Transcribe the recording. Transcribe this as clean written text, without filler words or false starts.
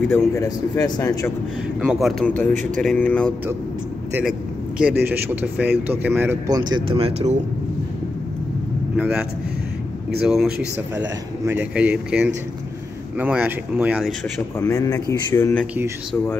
Videón keresztül felszállni, csak nem akartam ott a Hősök terén, mert ott tényleg kérdéses volt, hogy feljutok-e, mert ott pont jött a metró. Na de hát igazából most visszafele megyek egyébként, mert Majálisra sokan mennek is, jönnek is, szóval.